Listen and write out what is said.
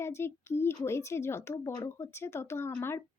যে কী হয়েছে, যত বড় হচ্ছে তত আমার।